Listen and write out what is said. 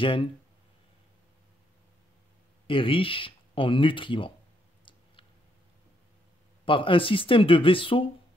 Et riche en nutriments. Par un système de vaisseaux.